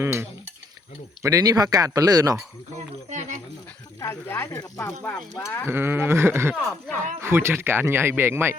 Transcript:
วันนี้ผักกาดปะเลอเนาะ การย้ายเนี่ยกับปั๊มว่า ผู้จัดการใหญ่แบกไม้